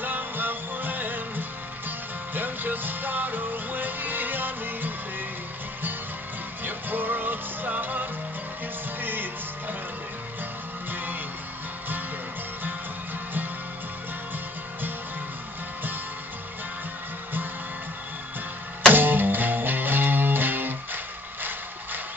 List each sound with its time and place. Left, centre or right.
0.0 s music: right
6.6 s music: right
18.9 s music: right